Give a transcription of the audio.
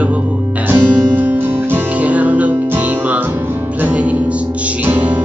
F. You can look, E minor plays G.